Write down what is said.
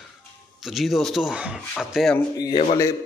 तो जी दोस्तों, आते हैं हम ये वाले।